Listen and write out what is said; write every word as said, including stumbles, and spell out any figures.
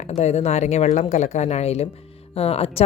അതായത് നാരങ്ങ വെള്ളം കലക്കാനായാലും അച്ചാർ.